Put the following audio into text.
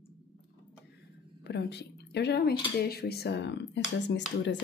Prontinho. Eu geralmente deixo essas misturas.